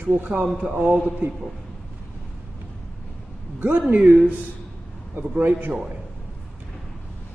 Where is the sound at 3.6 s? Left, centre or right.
Right.